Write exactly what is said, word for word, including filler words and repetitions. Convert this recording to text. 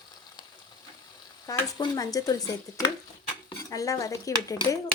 கால் spoon மஞ்சத்தூள் சேர்த்துட்டு நல்லா வதக்கி விட்டுட்டு.